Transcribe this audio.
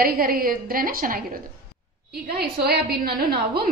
ಗರಿ ಗರಿ ಇದ್ರೇನೆ ಚೆನ್ನಾಗಿರೋದು. ಈಗ ಈ ಸೋಯಾಬೀನ್ ಅನ್ನು ನಾವು